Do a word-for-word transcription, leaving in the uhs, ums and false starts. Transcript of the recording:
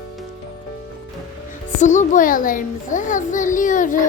Sulu boyalarımızı hazırlıyoruz.